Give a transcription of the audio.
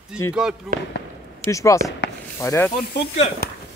Die Gold Blue. Viel Spaß bei der von Funke.